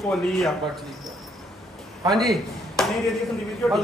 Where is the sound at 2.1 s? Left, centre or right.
Centre.